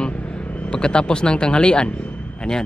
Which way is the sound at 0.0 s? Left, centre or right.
Left.